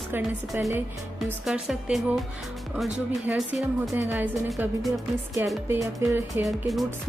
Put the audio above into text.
करने से पहले यूज़ कर सकते हो। और जो भी हेयर सीरम होते हैं गाइस, उन्हें कभी भी अपने स्कैल्प पे या फिर हेयर के रूट्स।